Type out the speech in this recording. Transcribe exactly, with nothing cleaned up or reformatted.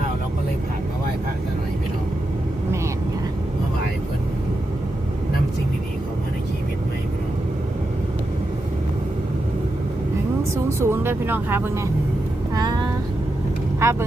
เราก็เลยผ่านมาไหว้พระซะหน่อยพี่น้อง แม่นค่ะ มาไหว้เพิ่น นำสิ่งดีๆเข้ามาในชีวิตใหม่พี่น้อง สูงสูงๆเด้อพี่น้องคะเบิ่งไง อ่า พาเบิ่ง